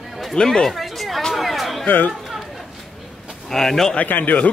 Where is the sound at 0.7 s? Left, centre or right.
Centre.